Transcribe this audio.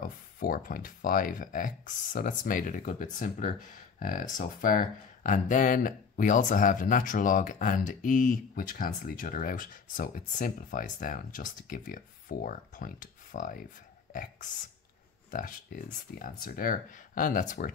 of 4.5x. So that's made it a good bit simpler so far. And then we also have the natural log and e, which cancel each other out. So it simplifies down just to give you 4.5x. That is the answer there. And that's worth